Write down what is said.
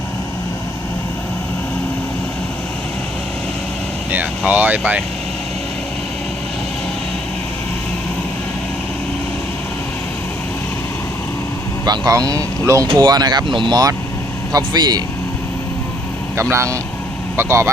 เนี่ยทอยไป ฝั่งของโรงครัวนะครับ หนุ่มมอส ทอฟฟี่ กำลัง ประกอบ